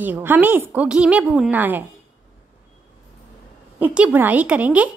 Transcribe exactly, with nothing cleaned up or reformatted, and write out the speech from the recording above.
हो। हमें इसको घी में भूनना है। इसकी भुनाई करेंगे।